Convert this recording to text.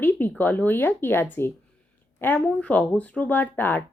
বিকল হইয়া গিয়াছে। এমন সহস্রবার তার।